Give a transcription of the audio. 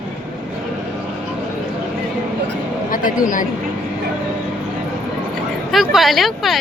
आता देऊन आली. हक पळाले, हक पळाले.